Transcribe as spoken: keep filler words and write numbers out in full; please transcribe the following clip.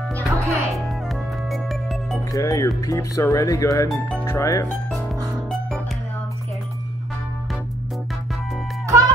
Okay. Okay, your Peeps are ready. Go ahead and try it. Oh no, I'm scared.